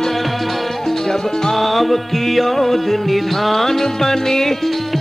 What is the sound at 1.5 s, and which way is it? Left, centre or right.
Music, centre.